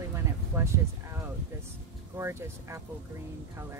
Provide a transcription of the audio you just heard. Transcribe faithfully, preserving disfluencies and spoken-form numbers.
When it flushes out this gorgeous apple green color.